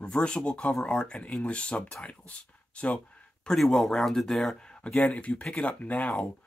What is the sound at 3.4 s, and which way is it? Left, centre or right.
Speech, centre.